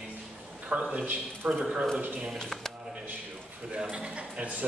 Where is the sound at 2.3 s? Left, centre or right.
Centre.